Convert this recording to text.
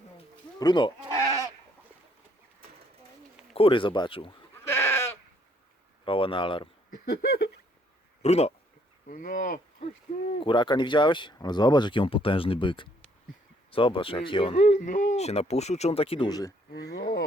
Bruno! Kury zobaczył. Woła na alarm. Bruno! No, Kuraka nie widziałeś? Ale zobacz, jaki on potężny byk. Zobacz, jaki on się napuszył, czy on taki duży? No.